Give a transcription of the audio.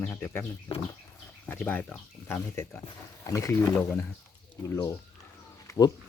นะครับ เดี๋ยวแป๊บนึงเดี๋ยวผม อธิบายต่อ ผมทำให้เสร็จก่อน อันนี้คือยูโรนะครับยูโร วุ๊บ